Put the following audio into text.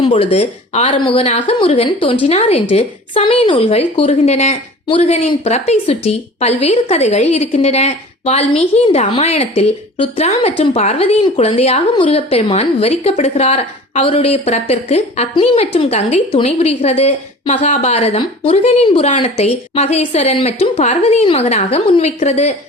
பொழுது ஆறுமுகனாக முருகன் தோன்றினார் என்று சமய நூல்கள் கூறுகின்றன. முருகனின் பிறப்பை சுற்றி பல்வேறு கதைகள் இருக்கின்றன. வால்மீகியின் ராமாயணத்தில் ருத்ரா மற்றும் பார்வதியின் குழந்தையாக முருகப்பெருமான் விவரிக்கப்படுகிறார். அவருடைய பிறப்பிற்கு அக்னி மற்றும் கங்கை துணை புரிகிறது. மகாபாரதம் முருகனின் புராணத்தை மகேஸ்வரன் மற்றும் பார்வதியின் மகனாக முன்வைக்கிறது.